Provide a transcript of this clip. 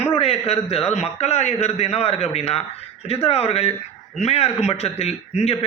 நம்மளுடைய கருத்து, அதாவது மக்களாகிய கருத்து என்னவா இருக்குது அப்படின்னா, சுசித்ரா அவர்கள் உண்மையாக இருக்கும் பட்சத்தில் இங்கே.